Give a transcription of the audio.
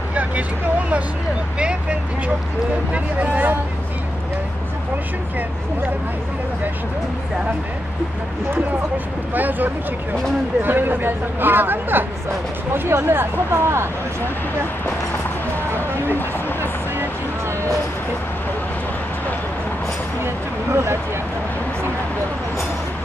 Ya gecikme olmasın. Bu beyefendi çok beni anlayan bir değil. Yani konuşurken biraz yaşlı. Onunla konuşmak bayağı zorluk çekiyor. İyi adam da. 어디 얼른 서봐. 좀.